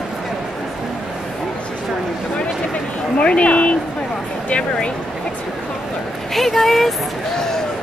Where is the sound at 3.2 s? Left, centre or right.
Left.